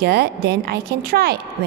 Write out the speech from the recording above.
Then I can try.